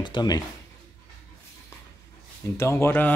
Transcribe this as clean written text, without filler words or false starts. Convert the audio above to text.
Também. Então agora.